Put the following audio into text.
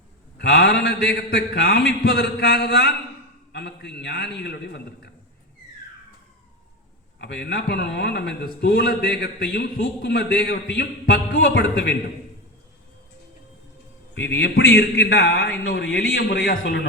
காரண தேகத்தை காமிப்பதற்காக தான் நமக்கு ஞானிகளுடைய வந்திருக்காங்க. அப்ப என்ன பண்ணணும்? நம்ம இந்த ஸ்தூல தேகத்தையும் சூக்கும தேகத்தையும் பக்குவப்படுத்த வேண்டும். இது எப்படி இருக்குன்னா, இன்னும் ஒரு எளிய முறையா சொல்லணும்.